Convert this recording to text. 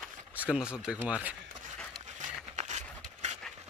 Iska nasatay kumaarka.